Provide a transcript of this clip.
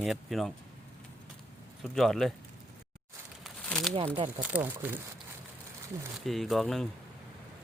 เห็ดพี่น้อง สุดยอดเลย พยายามดันกระตองขึ้น พี่อีกดอกหนึ่ง